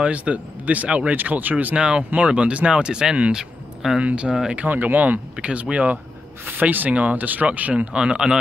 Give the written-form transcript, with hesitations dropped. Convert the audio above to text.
That this outrage culture is now moribund, is now at its end, and it can't go on because we are facing our destruction. And